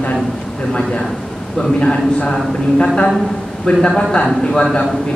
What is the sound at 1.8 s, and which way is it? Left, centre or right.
Speech, left.